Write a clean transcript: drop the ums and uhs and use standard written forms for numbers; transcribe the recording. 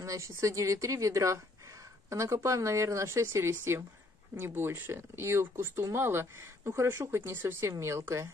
Значит, садили 3 ведра, а накопаем, наверное, 6 или 7, не больше. Ее в кусту мало, ну хорошо, хоть не совсем мелкая.